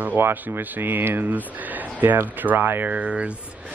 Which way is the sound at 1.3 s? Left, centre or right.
Right.